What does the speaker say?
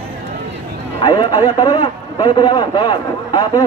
Ayo, ayo, taruhlah. Balik ke awas, awas. Awas.